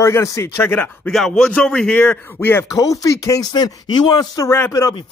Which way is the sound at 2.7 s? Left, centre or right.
Left.